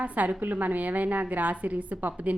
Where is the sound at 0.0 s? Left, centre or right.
Right.